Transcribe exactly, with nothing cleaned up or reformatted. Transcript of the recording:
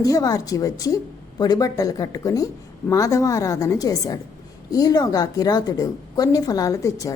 సంధ్యవార్చి వచ్చి పొడిబట్టలు కట్టుకుని మాధవారాధన చేశాడు. ఈలోగా కిరాతుడు కొన్ని ఫలాలు తెచ్చాడు.